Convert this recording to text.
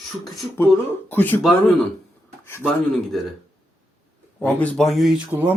Şu küçük boru küçük boru. Banyonun. Banyonun gideri. Ama biz banyoyu hiç kullanmıyoruz.